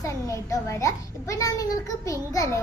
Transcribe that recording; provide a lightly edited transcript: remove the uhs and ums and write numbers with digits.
തന്നെ കേട്ടോ വരാം. ഇപ്പൊ ഞാൻ നിങ്ങൾക്ക് പിങ്ക് അല്ലേ?